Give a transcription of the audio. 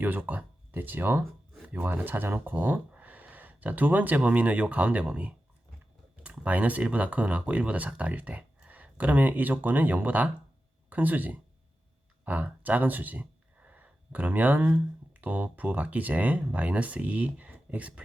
요 조건 됐지요? 요거 하나 찾아놓고, 자, 두 번째 범위는 요 가운데 범위. 마이너스 1보다 크거나 같고 1보다 작다 일 때. 그러면 이 조건은 0보다 큰 수지. 아, 작은 수지. 그러면 또 부호 바뀌제. 마이너스 2 x.